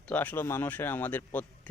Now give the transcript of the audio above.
তো আসলে মানুষের আমাদের প্রত্যেক।